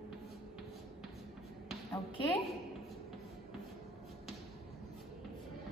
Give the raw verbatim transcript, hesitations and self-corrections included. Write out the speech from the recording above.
Okay.